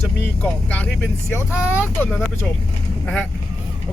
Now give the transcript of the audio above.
จะมีเกาะกลางที่เป็นเสียวทั้งต้นนะท่านผู้ชมนะฮะ